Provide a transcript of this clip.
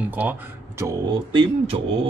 Có chỗ tím, chỗ.